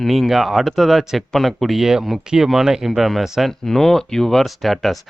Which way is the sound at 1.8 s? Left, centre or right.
Centre.